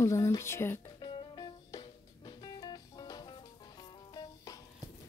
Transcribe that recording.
Hold on, let me check.